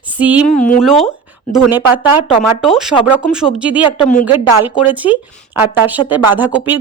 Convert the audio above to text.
সিম, মূলো, ধনেপাতা, টমেটো সব রকম সবজি দিয়ে একটা মুগের ডাল করেছি, আর তার সাথে বাঁধাকপির।